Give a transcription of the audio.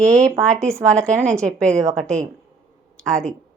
ఏ parties వాళ్ళకైనా నేను చెప్పేది ఒకటే అది.